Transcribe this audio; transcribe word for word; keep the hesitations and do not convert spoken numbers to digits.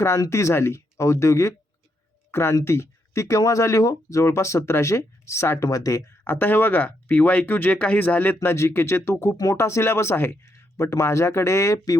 क्रांती झाली, औद्योगिक क्रांती, ती केव्हा झाली हो? जवळपास सतराशे साठमध्ये. आता हे बघा, P Y Q जे काही झालेत ना जी केचे, तो खूप मोठा सिलेबस आहे, बट माझ्याकडे पी.